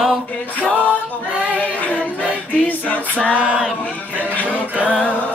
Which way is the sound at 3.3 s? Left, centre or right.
Right.